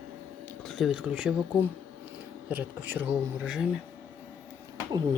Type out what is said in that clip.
Коли ти відключив акум, зарядка в черговому режимі.